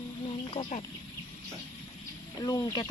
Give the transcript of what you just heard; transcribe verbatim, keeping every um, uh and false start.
นั้นก็แบบ ลุงแก